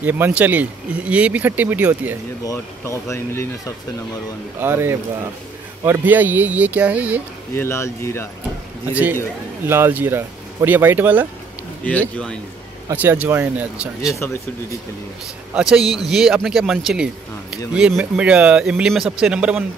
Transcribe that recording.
ये मंचली, ये भी खट्टी मीठी होती है। ये बहुत टॉप है, इमली में सबसे नंबर 1 है। अरे वाह। और भैया ये क्या है? ये लाल जीरा है, जीरे की होती है। लाल जीरा। और ये वाइट वाला? ये अजवाइन है। अच्छा, अजवाइन है। अच्छा, ये सब एसिडिटी के लिए। अच्छा, ये आपने क्या मंचली? हाँ, ये इमली में सबसे नंबर 1।